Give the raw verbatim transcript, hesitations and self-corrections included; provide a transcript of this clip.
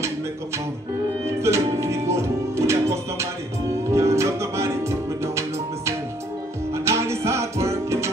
Make up power. So let me feel good with that custom body. Can't love nobody if me don't love myself. And all this hard work, you know.